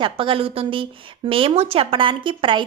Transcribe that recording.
చెప్పగలుగుతుంది? మేము చెప్పడానికి.